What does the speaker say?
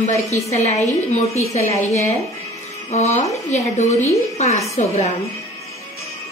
Number की सलाई, मोटी सलाई है और यह डोरी 500 ग्राम।